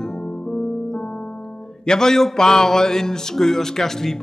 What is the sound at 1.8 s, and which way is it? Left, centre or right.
A man's voice, centre.